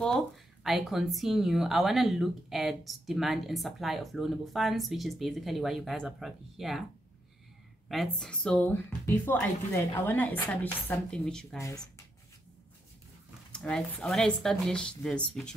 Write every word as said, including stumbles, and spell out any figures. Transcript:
Before I continue, I want to look at demand and supply of loanable funds, which is basically why you guys are probably here, right? So before I do that, I want to establish something with you guys, right? I want to establish this with you.